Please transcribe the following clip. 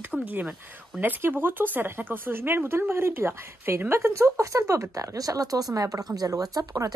عندكم ديما. والناس كيبغوا التوصيل، حنا كنوصلوا جميع المدن المغربية فين ما كنتو وحتى لباب الدار. ان شاء الله تواصلوا معايا بالرقم ديال الواتساب.